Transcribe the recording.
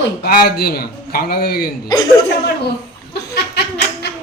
আর দিও না, খামড়া দেবে কিন্তু। আমার।